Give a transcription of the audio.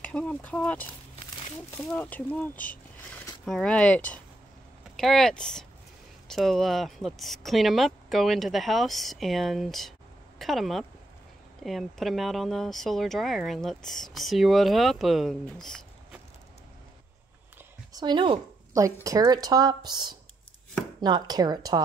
Come on, I'm caught. Don't pull out too much. All right, carrots. So let's clean them up, go into the house and cut them up and put them out on the solar dryer, and let's see what happens. So I know, like, carrot tops, not carrot tops.